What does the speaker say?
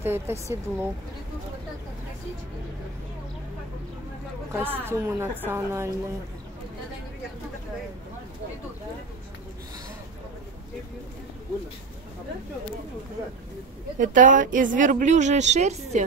Это седло. Костюмы национальные. Это из верблюжьей шерсти?